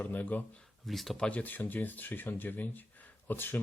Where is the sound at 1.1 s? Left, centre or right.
Centre.